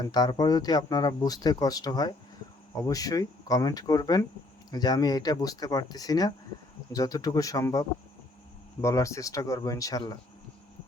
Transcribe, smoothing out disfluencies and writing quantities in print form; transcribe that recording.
তারপর যদি আপনারা বুঝতে কষ্ট হয় অবশ্যই কমেন্ট করবেন যে আমি এটা বুঝতে পারতেছি না, যতটুকু সম্ভব বলার চেষ্টা করবো ইনশাল্লাহ।